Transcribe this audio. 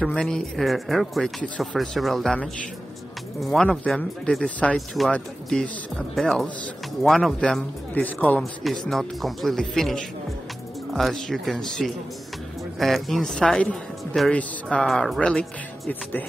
Many earthquakes, it suffered several damage. One of them, they decide to add these bells. One of them, these columns, is not completely finished, as you can see. Inside there is a relic. It's the